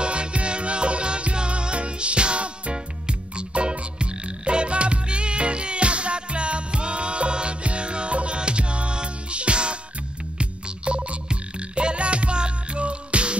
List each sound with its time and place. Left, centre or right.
0.0 s music: right
10.4 s frog: right